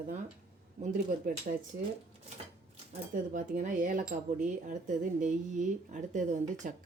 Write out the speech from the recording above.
தான் முந்திரி பருப்பு எடுத்தாச்சு. அடுத்தது பார்த்திங்கன்னா ஏலக்காய் பொடி, அடுத்தது நெய், அடுத்தது வந்து சர்க்கரை.